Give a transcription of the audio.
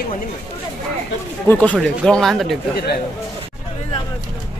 को कसो deck ground लायो नि त डेक त।